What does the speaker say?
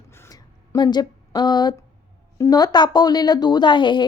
म्हणजे न तापवलेलं दूध आहे हे.